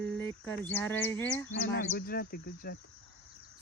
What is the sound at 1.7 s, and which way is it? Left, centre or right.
Speech, left.